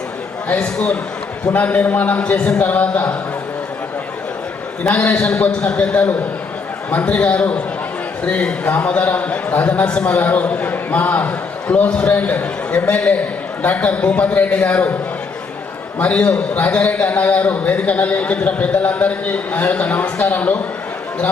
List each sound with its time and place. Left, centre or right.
0.4 s a man's voice: left
4.8 s a man's voice: left
16.0 s a man's voice: left